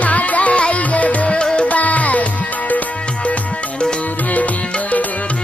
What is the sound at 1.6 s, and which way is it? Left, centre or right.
Music, left.